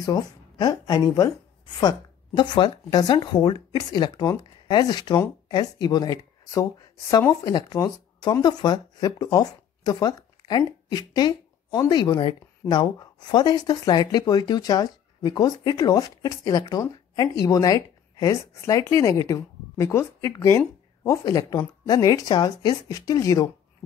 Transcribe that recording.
Of the animal fur. The fur doesn't hold its electron as strong as ebonite. So some of electrons from the fur ripped off the fur and stay on the ebonite. Now fur has the slightly positive charge because it lost its electron, and ebonite has slightly negative because it gained of electron. The net charge is still zero.